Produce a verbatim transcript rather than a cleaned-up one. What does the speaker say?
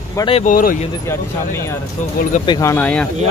बड़े बोर होई जंदे सी अज्ज शामी यार, सो गोलगप्पे खान आए आं।